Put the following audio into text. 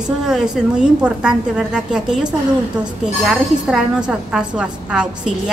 Eso es muy importante, ¿verdad? Que aquellos adultos que ya registraron a su auxiliar.